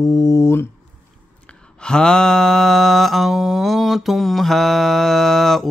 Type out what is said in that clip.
ها أنتم هؤلاء.